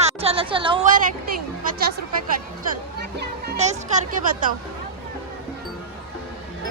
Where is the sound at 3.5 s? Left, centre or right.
Right.